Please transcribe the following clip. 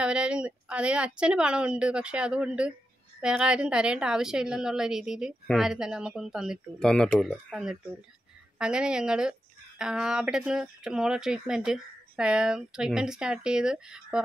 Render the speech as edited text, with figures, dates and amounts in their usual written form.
അവരാരും, അതായത് അച്ഛന് പണമുണ്ട്, പക്ഷെ അതുകൊണ്ട് വേറെ ആരും തരേണ്ട ആവശ്യമില്ലെന്നുള്ള രീതിയിൽ ആരും തന്നെ നമുക്കൊന്നും തന്നിട്ടുമില്ല. അങ്ങനെ ഞങ്ങൾ അവിടെ നിന്ന് മോളെ ട്രീറ്റ്മെൻറ്റ് സ്റ്റാർട്ട് ചെയ്ത്.